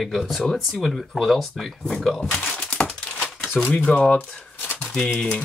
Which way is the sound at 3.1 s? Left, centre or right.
Left.